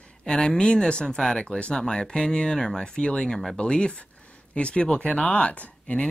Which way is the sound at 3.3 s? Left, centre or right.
Centre.